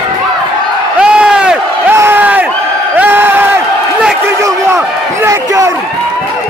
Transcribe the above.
Hey! Hey! Hey! Lekker jongen! Lekker!